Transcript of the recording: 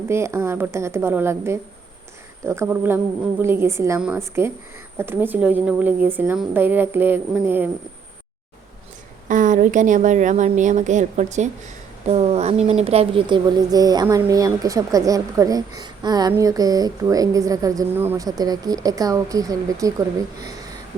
আর ভর্তা খেতে ভালো লাগবে। তো কাপড়গুলো আমি ভুলে গিয়েছিলাম আজকে, বাথরুমে ছিল ওই জন্য ভুলে গিয়েছিলাম, বাইরে রাখলে মানে। আর ওইখানে আবার আমার মেয়ে আমাকে হেল্প করছে। তো আমি মানে প্রায় ভিডিওতে বলি যে আমার মেয়ে আমাকে সব কাজে হেল্প করে, আর আমি ওকে একটু এঙ্গেজ রাখার জন্য আমার সাথে রাখি। একা ও কী খেলবে কী করবে।